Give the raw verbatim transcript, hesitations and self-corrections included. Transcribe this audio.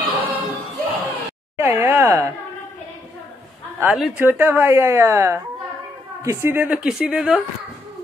आया आलू, छोटा भाई आया। किसी दे दो, किसी दे दो।